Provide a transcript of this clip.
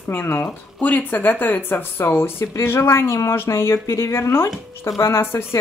Минут. Курица готовится в соусе. При желании можно ее перевернуть, чтобы она со всех